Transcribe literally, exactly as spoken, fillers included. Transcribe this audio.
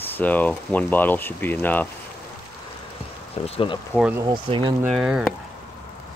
So one bottle should be enough. So I'm just gonna pour the whole thing in there.